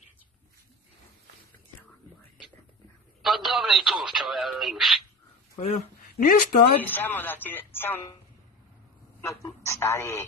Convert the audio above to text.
Pa dobro i tu čovjek više. Pa ja. Ništa, ajde. Samo da ti stani.